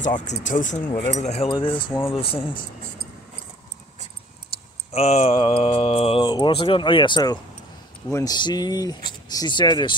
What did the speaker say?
Oxytocin, whatever the hell it is, one of those things. Where was I going? Oh yeah, so when she said if